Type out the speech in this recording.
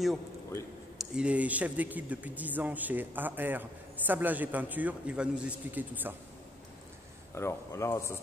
Oui. Il est chef d'équipe depuis 10 ans chez AR Sablage et Peinture. Il va nous expliquer tout ça. Alors là, ça se